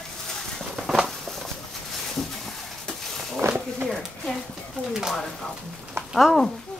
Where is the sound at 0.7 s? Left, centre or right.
Centre.